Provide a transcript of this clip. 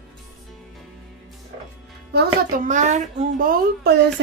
Vamos a tomar un bowl, puede ser.